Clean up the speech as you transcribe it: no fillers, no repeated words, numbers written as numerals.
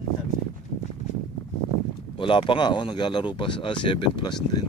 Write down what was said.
Wala pa nga, oh, naglalaro pa sa 7 plus din.